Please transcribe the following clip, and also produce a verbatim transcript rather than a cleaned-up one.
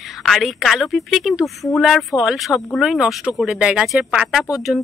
আর এই কালো পিঁপড়ে কিন্তু ফুল আর ফল সবগুলোই নষ্ট করে দেয়, গাছের পাতা পর্যন্ত।